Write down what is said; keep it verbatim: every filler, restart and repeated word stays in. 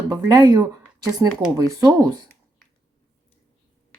Добавляю чесниковий соус.